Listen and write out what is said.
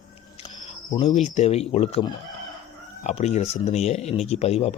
உணவில் தேவை ஒழுக்கம் அப்படிங்கிற சிந்தனையை இன்றைக்கி பதிவாக.